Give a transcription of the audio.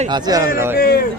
আছি আলহামদুলিল্লাহ।